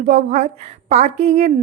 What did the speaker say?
ব্যবহার, পার্কিংয়ের।